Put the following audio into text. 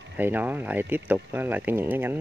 Thì nó lại tiếp tục là những cái nhánh.